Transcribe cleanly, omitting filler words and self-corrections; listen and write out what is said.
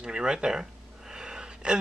Going to be right there. And